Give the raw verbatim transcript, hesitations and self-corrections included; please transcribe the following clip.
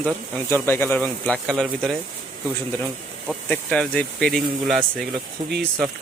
এবং জলপাই কালার এবং ব্ল্যাক কালার ভিতরে খুবই সুন্দর এবং প্রত্যেকটার যে পেডিংগুলো আছে, এগুলো খুবই সফট।